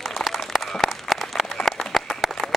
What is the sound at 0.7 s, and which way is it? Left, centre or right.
Applause, centre.